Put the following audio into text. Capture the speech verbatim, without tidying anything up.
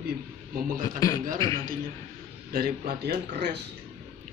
Membengkakkan anggaran nantinya dari pelatihan keres.